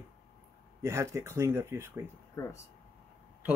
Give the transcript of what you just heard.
You have to get cleaned after you squeeze it. Gross.